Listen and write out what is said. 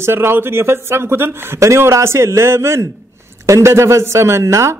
የሰራሁትን የፈጸምኩትን እኔው ራሴ ለምን እንደተፈጸመና።